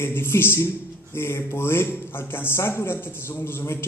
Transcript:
Difícil poder alcanzar durante este segundo semestre.